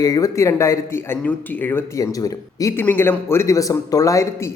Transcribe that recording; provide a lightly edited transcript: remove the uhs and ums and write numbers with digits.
72,575 വരും. ഈ തിമിംഗലം ഒരു ദിവസം 900.